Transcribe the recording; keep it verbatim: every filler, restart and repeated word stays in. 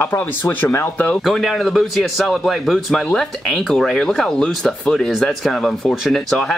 I'll probably switch them out though. Going down to the boots, he has solid black boots. My left ankle right here, look how loose the foot is. That's kind of unfortunate. So I'll have